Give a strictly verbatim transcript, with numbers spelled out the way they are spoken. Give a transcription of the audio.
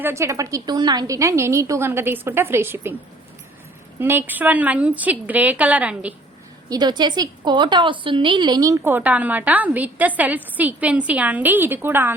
వచ్చేటప్పటికి two ninety nine any two కనుక తీసుకుంటే free shipping. Next one మంచి గ్రే కలర్ అండి. ఇది వచ్చేసి కోట వస్తుంది, లెనిన్ కోట అనమాట, విత్ సెల్ఫ్ సీక్వెన్సీ అండి. ఇది కూడా.